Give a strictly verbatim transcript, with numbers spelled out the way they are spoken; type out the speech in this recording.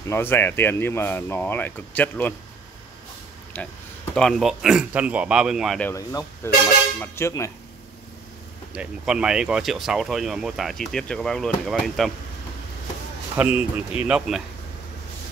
Nó rẻ tiền nhưng mà nó lại cực chất luôn. Đấy. Toàn bộ thân vỏ bao bên ngoài đều là inox từ mặt mặt trước này. Đấy, một con máy có triệu sáu thôi nhưng mà mô tả chi tiết cho các bác luôn để các bác yên tâm. Thân inox này.